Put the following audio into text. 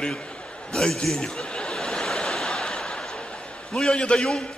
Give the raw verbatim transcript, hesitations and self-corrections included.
Говорит: дай денег. Ну, я не даю.